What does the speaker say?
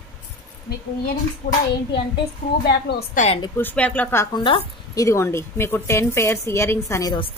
మీకు ear rings కూడా ఏంటి అంటే స్క్రూ బ్యాక్లో వస్తాయండి, పుష్ బ్యాక్లో కాకుండా. ఇదిగోండి మీకు 10 pairs ear rings అనేది వస్తాయి.